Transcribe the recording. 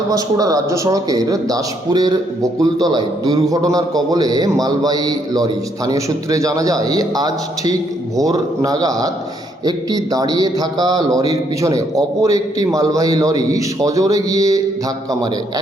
পাঁশকুড়া রাজ্য সড়কের দাসপুরের বকুলতলায় দুর্ঘটনার কবলে মালবাহী লরি। স্থানীয় সূত্রে জানা যায়, আজ ঠিক ভোর নাগাদ একটি দাঁড়িয়ে থাকা লরির পিছনে অপর একটি মালবাহী লরি সজোরে গিয়ে ধাক্কা মারে।